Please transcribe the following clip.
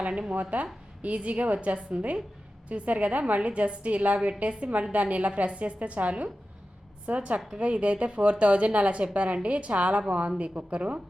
మూత ఈజీగా వచ్చేస్తుంది. చూసారు కదా, మళ్ళీ జస్ట్ ఇలా పెట్టేసి మళ్ళీ దాన్ని ఇలా ప్రెస్ చేస్తే చాలు. సో చక్కగా ఇదైతే 4000 అలా చెప్పారండి. చాలా బాగుంది కుక్కరు.